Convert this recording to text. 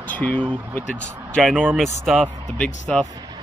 2 with the ginormous stuff, the big stuff.